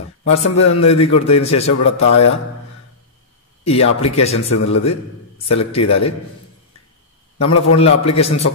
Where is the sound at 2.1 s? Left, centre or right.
Left.